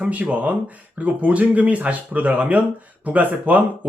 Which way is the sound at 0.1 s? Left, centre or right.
Right.